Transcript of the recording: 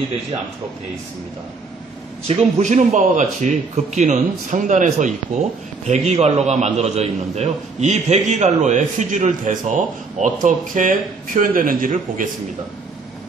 되지 않도록 되어 있습니다. 지금 보시는 바와 같이 급기는 상단에서 있고 배기관로가 만들어져 있는데요. 이 배기관로에 휴지를 대서 어떻게 표현되는지를 보겠습니다.